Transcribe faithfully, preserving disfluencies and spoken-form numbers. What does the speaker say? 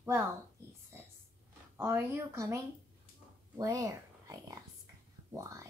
Well, he says, are you coming? Where? I ask. Why?